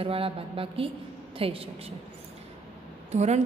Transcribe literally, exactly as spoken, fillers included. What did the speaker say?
સરવાળા બાદબાકી થઈ શકશે. ધોરણ.